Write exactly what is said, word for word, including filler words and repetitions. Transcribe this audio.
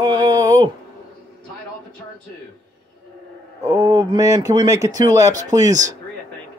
Oh! Tied off at turn two. Oh, man, can we make it two laps, please? Three, I think.